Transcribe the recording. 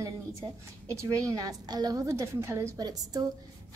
Lanita. It's really nice. I love all the different colors, but it still